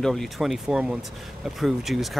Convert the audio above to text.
BMW 24 month approved used car.